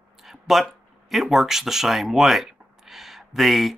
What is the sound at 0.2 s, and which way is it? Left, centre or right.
Speech, centre.